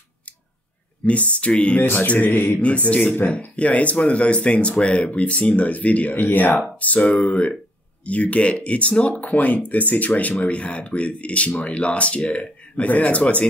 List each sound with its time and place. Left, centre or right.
1.0 s speech: left
1.8 s speech: left
2.0 s speech: left
6.8 s speech: left
9.2 s speech: left
10.4 s speech: left